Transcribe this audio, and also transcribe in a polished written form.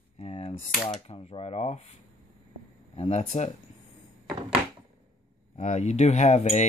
And the slide comes right off, and that's it. You do have a